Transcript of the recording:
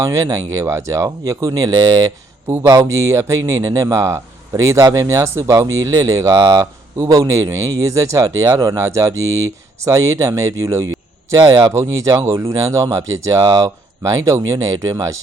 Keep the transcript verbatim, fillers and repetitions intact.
ဆောင်ရွက်နိုင်ခဲ့ပါကြောင်းယခုနှစ်လည်းပူပေါင်းပြီးအဖိတ်နေ့နည်းနည်းမှပရိသာပင်များစုပေါင်းပြီးလှည့်လည်ကဥပုသ်နေ့တွင်ရေစက်ချတရားတော်နာကြားပြီးစာရေးတံမဲ့ပြုလုပ်၍ကြာရာဘုန်းကြီးကျောင်းကိုလှူဒန်းသွားမှာဖြစ်ကြောင်းမိုင်းတုံမြို့နယ်အတွင်းမှာ။